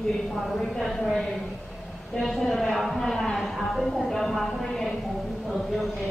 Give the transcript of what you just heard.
For the Winter Train. The Citadel Thailand are Princess Delta again home to serve your.